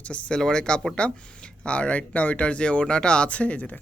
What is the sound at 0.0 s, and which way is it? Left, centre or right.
Speech, left.